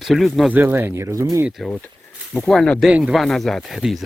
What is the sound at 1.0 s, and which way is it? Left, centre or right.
Speech, right.